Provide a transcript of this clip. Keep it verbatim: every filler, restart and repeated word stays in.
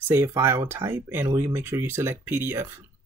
Save file type, and we make sure you select P D F.